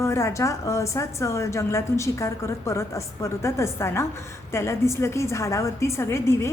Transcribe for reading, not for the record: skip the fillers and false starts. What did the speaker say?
राजा असाच जंगलातून शिकार करत परतत असताना त्याला दिसलं की झाडावरती सगळे दिवे.